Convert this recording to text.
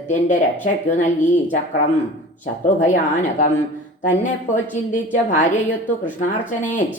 ഭൃത്യന്റെ രക്ഷയ്ക്കു നൽകി ചക്രം ശത്രുഭയാനകം. തന്നെപ്പോൽ ചിന്തിച്ച ഭാര്യയൊത്തു കൃഷ്ണാർച്ചനെ.